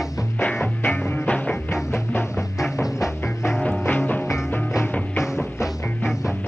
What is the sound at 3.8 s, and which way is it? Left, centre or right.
Music, left.